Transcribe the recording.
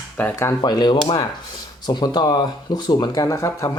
แต่การปล่อยเร็วมากๆ ส่งผลต่อลูกสูบเหมือนกันนะครับทำ